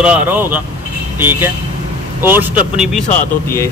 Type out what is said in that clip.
आ रहा होगा, ठीक है। और स्टपनी भी साथ होती है।